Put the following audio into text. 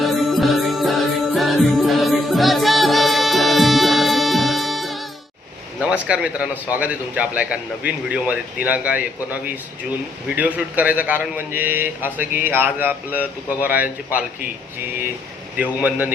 नमस्कार मित्रांनो, स्वागत आहे तुमच्या आपल्या एका नवीन व्हिडिओमध्ये. दिनांक आहे 19 जून. व्हिडिओ शूट करायचं कारण म्हणजे असं की आज आपलं तुकोबारायांची पालखी जी देहूमधनं.